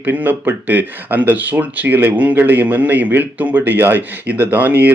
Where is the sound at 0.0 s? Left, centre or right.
Right.